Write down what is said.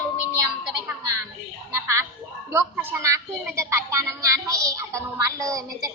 ลูมิเนียมจะไม่ทำงานนะคะ ยกภาชนะขึ้นมันจะตัดการทำงานให้เองอัตโนมัติเลย มันจะ